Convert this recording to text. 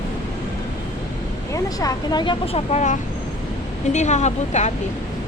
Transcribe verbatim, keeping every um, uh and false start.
Ayan na siya. Kinarga ko siya para hindi hahabol ka ate.